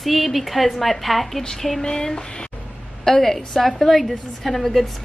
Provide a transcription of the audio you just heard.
Because my package came in. Okay, so I feel like this is kind of a good spot.